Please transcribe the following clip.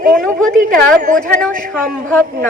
অনুভূতিটা বোঝানো সম্ভব নয়।